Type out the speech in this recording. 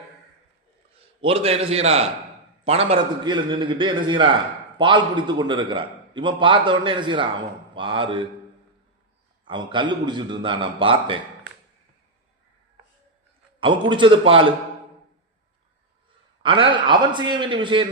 ஒருத்தன் என்ன செய்யறான், பனைமரத்துக்கு கீழே நின்றுக்கிட்டு என்ன செய்யறான், பால் குடித்து கொண்டு இருக்கிறான். இவன் பார்த்த உடனே என்ன செய்யறான், அவன் பாரு, அவன் கல்லு குடிச்சிட்டு இருந்தான், நான் பார்த்தேன், அவன் குடிச்சது பால். ஆனால் அவன் செய்ய வேண்டிய விஷயம்.